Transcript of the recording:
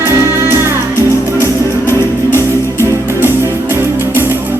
(no speech)